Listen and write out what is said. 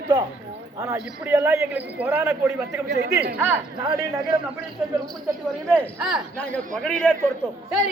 ஆனா இப்படி எல்லாம் எங்களுக்கு கோடான கோடி வர்த்தகம் செய்து நாடு நகரம் நம்முடைய உப்பு தட்டு வரையுமே நாங்கள் பகலிலே கொடுத்தோம்.